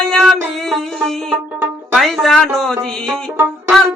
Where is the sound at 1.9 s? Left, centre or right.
Centre.